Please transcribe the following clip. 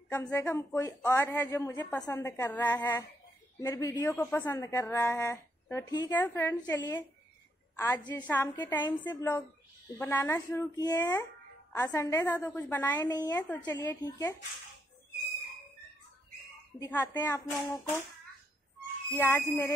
कम से कम कोई और है जो मुझे पसंद कर रहा है, मेरे वीडियो को पसंद कर रहा है। तो ठीक है फ्रेंड्स, चलिए आज शाम के टाइम से ब्लॉग बनाना शुरू किए हैं। आज संडे था तो कुछ बनाए नहीं है, तो चलिए ठीक है, दिखाते हैं आप लोगों को कि आज मेरे।